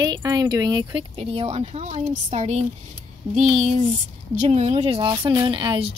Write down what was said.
Today I am doing a quick video on how I am starting these Jamun, which is also known as